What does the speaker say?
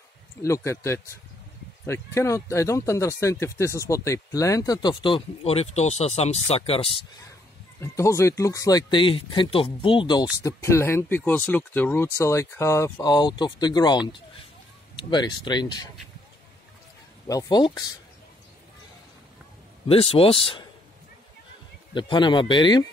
Look at that. I don't understand if this is what they planted or if those are some suckers. And also it looks like they kind of bulldozed the plant, because look, the roots are like half out of the ground. Very strange. Well, folks, this was the Panama berry.